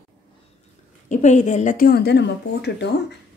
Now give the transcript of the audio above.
இப்போ இது எல்லாத்தையும் வந்து நம்ம போட்டுட்டோம்.